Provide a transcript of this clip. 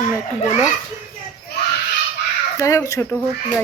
তোমরা একটু বলো। যাই হোক, ছোটো হোক যাই।